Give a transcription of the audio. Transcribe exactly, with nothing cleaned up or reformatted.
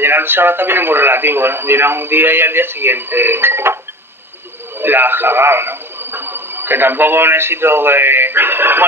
Llenar de salas también es muy relativo, ¿no? Llenas un día y al día siguiente la has cagado, ¿no? Que tampoco necesito que... Bueno,